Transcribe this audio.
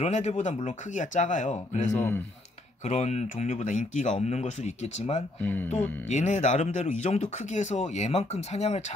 그런 애들보다 물론 크기가 작아요. 그래서 그런 종류보다 인기가 없는 걸 수도 있겠지만 또 얘네 나름대로 이 정도 크기에서 얘만큼 사냥을